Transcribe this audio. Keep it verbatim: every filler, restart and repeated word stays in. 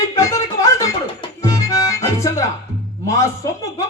పెద్దలకు వాడు హరిశ్చంద్ర, మా సొమ్ము.